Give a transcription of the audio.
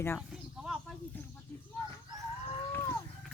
พี่น้อง